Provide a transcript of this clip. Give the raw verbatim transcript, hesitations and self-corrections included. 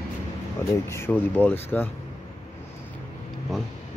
Olha aí que show de bola esse carro. Ó.